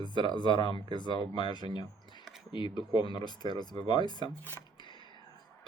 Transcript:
за рамки, за обмеження і духовно рости, розвивайся.